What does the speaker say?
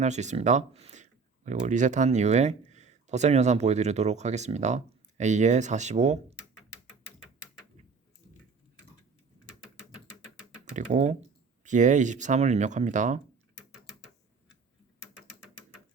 할 수 있습니다. 그리고 리셋한 이후에 덧셈 연산 보여드리도록 하겠습니다. A에 45 그리고 B에 23을 입력합니다.